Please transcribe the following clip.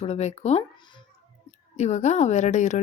ಬಿಡಬೇಕು. ಇವಾಗ ಅವೆರಡು ಈರುಳ್ಳಿ.